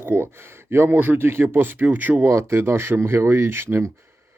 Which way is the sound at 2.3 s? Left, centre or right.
Right.